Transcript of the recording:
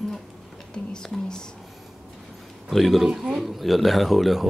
No, I think it's miss. No, you got to, yeah, let her hold, let her hold.